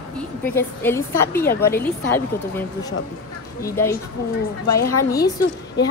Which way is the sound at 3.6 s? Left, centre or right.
Centre.